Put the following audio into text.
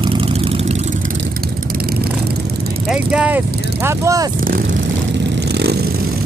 Thanks, guys. God bless.